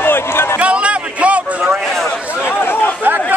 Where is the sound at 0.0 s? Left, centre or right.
Left.